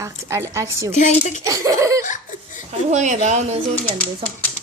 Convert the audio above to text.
Ask you. 그냥 이렇게. 방송에 나오는 손이 안 돼서.